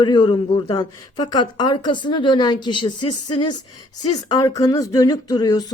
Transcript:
Görüyorum buradan. Fakat arkasını dönen kişi sizsiniz. Siz arkanız dönük duruyorsunuz.